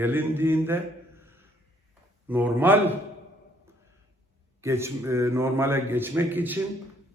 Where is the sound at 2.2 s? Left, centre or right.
Centre.